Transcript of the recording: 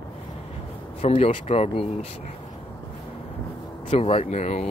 From your struggles to right now.